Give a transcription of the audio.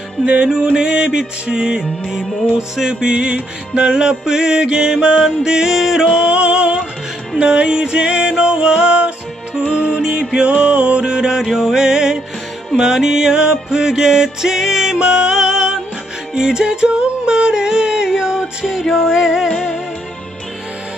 내 눈에 비친 네 모습이 날 나쁘게 만들어. 나 이제 너와 서툰 이별을 하려 해. 많이 아프겠지만 이제 정말 헤어지려 해.